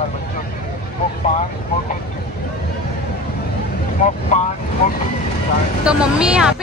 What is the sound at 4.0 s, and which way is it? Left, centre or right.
Speech, left.